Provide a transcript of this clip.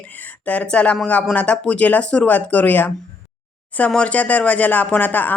तर चला मग आपण आता पूजेला सुरुवात करूया. समोरच्या दरवाजाला आपण आता.